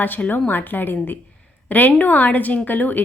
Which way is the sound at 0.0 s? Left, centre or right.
Left.